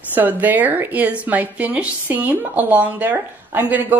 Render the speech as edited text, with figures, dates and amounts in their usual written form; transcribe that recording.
So there is my finished seam along there. I'm going to go